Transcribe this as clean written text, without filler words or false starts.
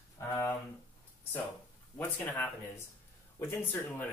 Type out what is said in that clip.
So what's going to happen is, within certain limits,